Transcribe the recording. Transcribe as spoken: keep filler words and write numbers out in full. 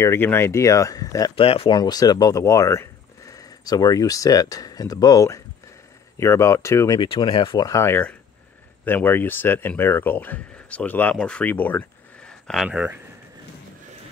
Here, to give an idea, that platform will sit above the water. So where you sit in the boat, you're about two, maybe two and a half foot higher than where you sit in Marigold. So there's a lot more freeboard on her.